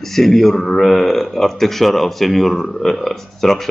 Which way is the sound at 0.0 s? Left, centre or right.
Centre.